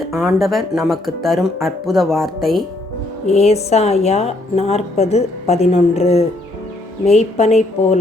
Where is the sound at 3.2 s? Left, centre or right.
Left.